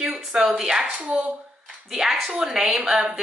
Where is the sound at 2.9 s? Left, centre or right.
Right.